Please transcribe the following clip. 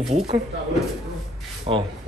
Vulcan. Ó,